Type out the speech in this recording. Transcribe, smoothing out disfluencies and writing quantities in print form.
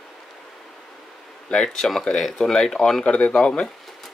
Light चमक रहे हैं। तो लाइट ऑन कर देता हूँ मैं।